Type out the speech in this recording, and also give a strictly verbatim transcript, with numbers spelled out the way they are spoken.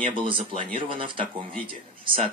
Не было запланировано в таком виде.